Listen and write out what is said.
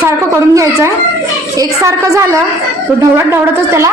सारखं करून घ्यायचं आहे. एकसारखं झालं तो ढवळत ढवळतच त्याला.